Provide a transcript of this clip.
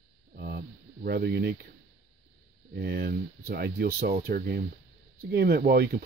Rather unique, and it's an ideal solitaire game. It's a game that while you can